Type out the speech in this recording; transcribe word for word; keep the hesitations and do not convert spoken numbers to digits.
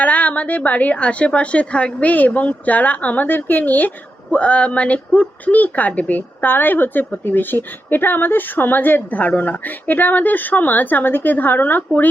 যারা আমাদের বাড়ির আশেপাশে থাকবে এবং যারা আমাদেরকে নিয়ে মানে কুটনি কাটবে, তারাই হচ্ছে প্রতিবেশী। এটা আমাদের সমাজের ধারণা, এটা আমাদের সমাজ আমাদেরকে ধারণা করিয়ে।